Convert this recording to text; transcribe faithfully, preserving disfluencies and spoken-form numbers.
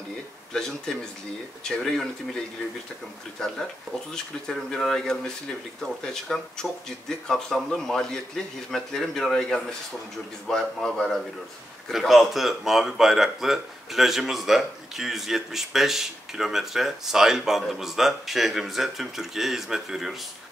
Plajın temizliği, çevre yönetimiyle ilgili bir takım kriterler. otuz üç kriterin bir araya gelmesiyle birlikte ortaya çıkan çok ciddi, kapsamlı, maliyetli hizmetlerin bir araya gelmesi sonucu biz mavi bayrağı veriyoruz. kırk altı mavi bayraklı plajımızda iki yüz yetmiş beş kilometre sahil bandımızda şehrimize, tüm Türkiye'ye hizmet veriyoruz.